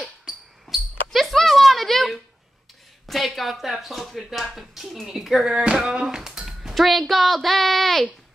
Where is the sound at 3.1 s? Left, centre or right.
Centre.